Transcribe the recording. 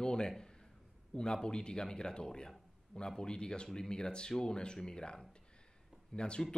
Una politica migratoria, una politica sull'immigrazione, sui migranti. Innanzitutto.